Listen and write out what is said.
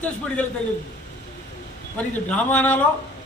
స్పీడ్కి తెలియదు. మరి ఇది డ్రామానాలో.